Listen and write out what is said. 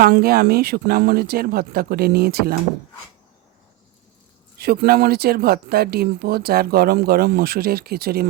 সঙ্গে আমি শুকনা মরিচের ভর্তা করে নিয়েছিলাম। শুকনা মরিচের ভর্তা, ডিম পোচ আর গরম গরম মসুরের খিচুড়ি।